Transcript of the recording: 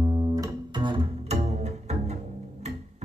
(no speech)